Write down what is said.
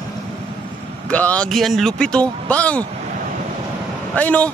Gagi, ang lupit oh. Bang! Ay no.